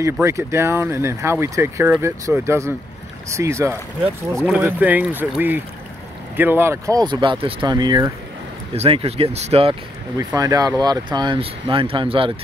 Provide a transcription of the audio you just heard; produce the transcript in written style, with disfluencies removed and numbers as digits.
You break it down and then how we take care of it so it doesn't seize up. Yep, so one of the things that we get a lot of calls about this time of year is anchors getting stuck, and we find out a lot of times, 9 times out of